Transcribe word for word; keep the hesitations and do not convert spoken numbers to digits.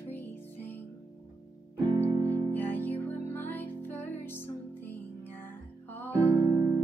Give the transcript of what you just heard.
Everything. Yeah, you were my first something at all.